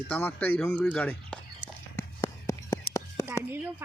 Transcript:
তামাকটা এইরকম করে গাড়ে। গাড়িরও।